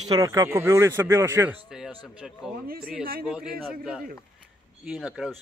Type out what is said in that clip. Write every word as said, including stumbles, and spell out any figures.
Kako bi ulica bila šira. Jeste, ja sam čekao trideset godina da... I na kraju.